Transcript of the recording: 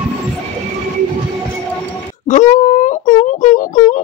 Go.